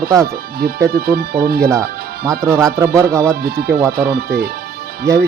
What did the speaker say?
बिबट्या तिथून पळून गेला. मात्र रात्रभर गावात भीतीचे वातावरण होते. याविषयी.